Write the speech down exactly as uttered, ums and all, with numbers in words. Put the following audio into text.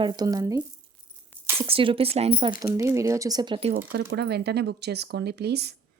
పడుతుందండి. Sixty rupees line పడుతుంది. Video చూసే ప్రతి ఒక్కరు కూడా వెంటనే బుక్ చేసుకోండి ప్లీజ్.